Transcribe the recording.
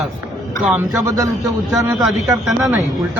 तो आमच्याबद्दल उच्चारण्याचा अधिकार त्यांना नाही. उलटा.